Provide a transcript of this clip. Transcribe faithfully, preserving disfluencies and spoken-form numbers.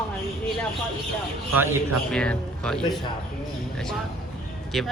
นี่แล้วก็อีกแล้ว ก็อิดครับแม่นก็อิด ได้ฉาบ ได้ฉาบเก็บ